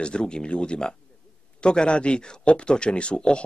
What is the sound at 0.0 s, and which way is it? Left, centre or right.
Speech, left.